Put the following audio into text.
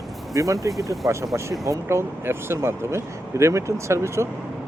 বিমান টিকিটের পাশাপাশি হোমটাউন অ্যাপসের মাধ্যমে রেমিটেন্স সার্ভিসও।